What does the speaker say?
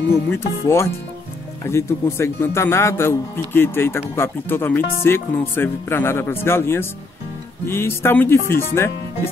Muito forte, a gente não consegue plantar nada, o piquete aí tá com o capim totalmente seco, não serve para nada para as galinhas e está muito difícil, né?